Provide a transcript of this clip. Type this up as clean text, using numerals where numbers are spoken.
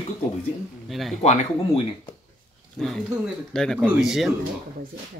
Cái quả bưởi diễn. Đây này. Cái quả này không có mùi này. Đây là quả bưởi diễn.